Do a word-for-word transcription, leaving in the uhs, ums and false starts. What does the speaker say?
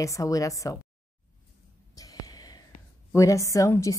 Essa oração. Oração de